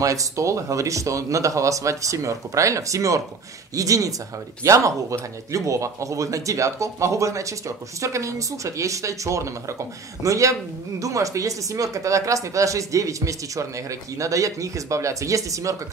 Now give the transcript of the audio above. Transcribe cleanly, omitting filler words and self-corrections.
Стол и говорит, что надо голосовать в семерку, правильно? В семерку. Единица говорит, я могу выгонять любого, могу выгнать девятку, могу выгнать шестерку. Шестерка меня не слушает, я ее считаю черным игроком. Но я думаю, что если семерка, тогда красный, тогда 6-9 вместе черные игроки. И надо и от них избавляться. Если семерка